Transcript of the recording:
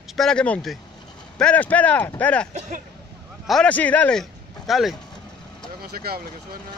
Espera que monte. Espera, espera, espera. Ahora sí, dale, dale. Cuidado con ese cable que suena.